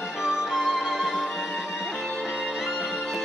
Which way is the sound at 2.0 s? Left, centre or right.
Centre.